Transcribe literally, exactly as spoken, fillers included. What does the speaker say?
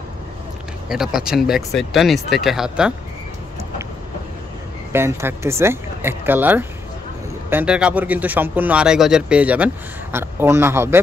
এটা পাচ্ছেন ব্যাক সাইডটা, নিচ থেকে হাতা, প্যান্ট থাকতেছে এক কালার। প্যান্টের কাপড় কিন্তু সম্পূর্ণ আড়াই গজের পেয়ে যাবেন। আর ওড়না হবে।